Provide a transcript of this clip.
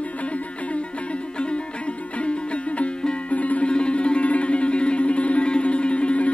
(no speech)